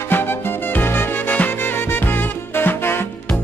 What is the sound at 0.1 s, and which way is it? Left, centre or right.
Music, left.